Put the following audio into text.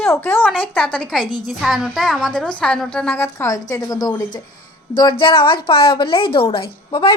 ওকেও অনেক তাড়াতাড়ি খাইয়ে দিয়েছি 9:30টায়, আমাদেরও 9:30 নাগাদ খাওয়া হয়ে গেছে। দেখো দৌড়েছে, দরজার আওয়াজ পাওয়া বলেই দৌড়ায়। বাবা।